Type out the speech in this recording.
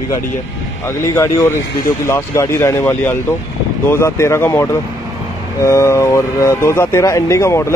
गाड़ी है। अगली गाड़ी और इस वीडियो की लास्ट गाड़ी रहने वाली है अल्टो, 2013 का मॉडल और 2013 एंडिंग का मॉडल।